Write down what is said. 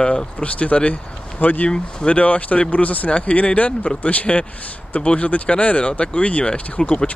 Prostě tady hodím video, až tady budu zase nějaký jiný den, protože to bohužel teďka nejede, no, tak uvidíme, ještě chvilku počkám.